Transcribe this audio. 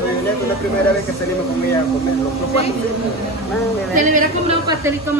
Es la primera vez que salimos con ella a comer. Los cuatro. Se le hubiera comprado un pastelito.